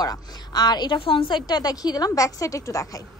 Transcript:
করা। আর এটা ফ্রন্ট সাইডটা দেখিয়ে দিলাম, ব্যাক সাইড একটু দেখাই।